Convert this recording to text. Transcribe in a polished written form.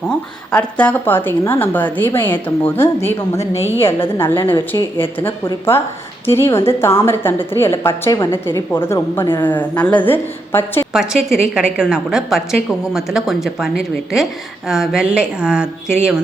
அடுத்ததாக பார்த்திங்கன்னா நம்ம தீபம் ஏற்றும் போது தீபம் வந்து நெய் அல்லது நல்லெண்ணெய் வச்சு ஏற்றுங்க. குறிப்பாக திரி வந்து தாமரை தண்டு திரி அல்ல பச்சை வண்ண திரி போடுறது ரொம்ப நல்லது. பச்சை திரி கிடைக்கலனா கூட பச்சை குங்குமத்தில் கொஞ்சம் பன்னீர் விட்டு வெள்ளை திரியை வந்து.